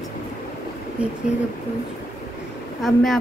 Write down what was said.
देखिए सब कुछ। अब मैं।